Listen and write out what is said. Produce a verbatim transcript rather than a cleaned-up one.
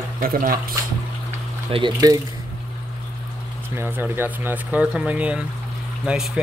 Lethrinops. They get big. This male's already got some nice color coming in. Nice fin.